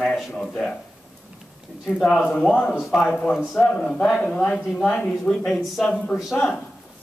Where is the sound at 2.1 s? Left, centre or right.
Centre.